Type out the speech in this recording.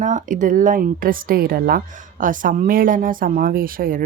ಇದೆಲ್ಲ ಇಂಟ್ರೆಸ್ಟೇ ಇರಲ್ಲ. ಸಮ್ಮೇಳನ, ಸಮಾವೇಶ ಎರಡು.